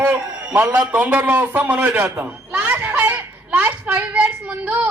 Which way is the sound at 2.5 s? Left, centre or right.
Centre.